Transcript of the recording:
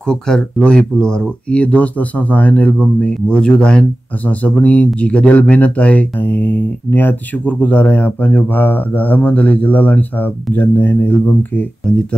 کوکر لوهي پل وارو. اهي دوست اسان سان هن البم ۾ موجود آهن. اسان سڀني جي گڏيل محنت آهي ۽ نهايت شڪر گذار آهيان پنهنجو ڀاء ادا احمد علي جلالاڻي صاحب جن هن البم کي پنهنجي.